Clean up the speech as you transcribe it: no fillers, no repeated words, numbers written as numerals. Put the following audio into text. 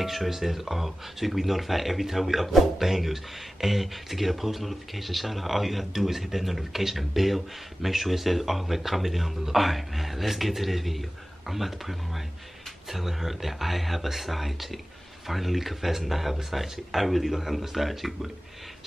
Make sure it says all so you can be notified every time we upload bangers. And to get a post notification shout out, all you have to do is hit that notification bell. Make sure it says all and comment down below. Alright, man, let's get to this video. I'm about to prank Mariah, telling her that I have a side chick. Finally confessing I have a side chick. I really don't have no side chick, but